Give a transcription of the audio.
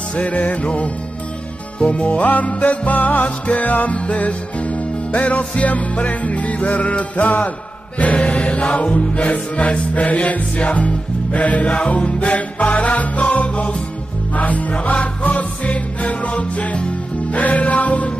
Sereno, como antes más que antes, pero siempre en libertad. Belaúnde es la experiencia, Belaúnde para todos, más trabajo sin derroche, Belaúnde.